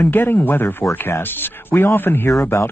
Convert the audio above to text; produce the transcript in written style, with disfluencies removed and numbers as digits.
When getting weather forecasts, we often hear about